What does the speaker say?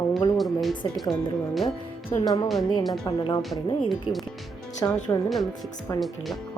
அவங்களும் ஒரு மைண்ட் செட்டுக்கு வந்துடுவாங்க. ஸோ நம்ம வந்து என்ன பண்ணலாம் அப்படின்னா, இதுக்கு சார்ஜ் வந்து நம்ம ஃபிக்ஸ் பண்ணிக்கலாம்.